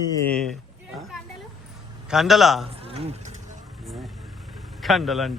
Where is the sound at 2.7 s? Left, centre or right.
Centre.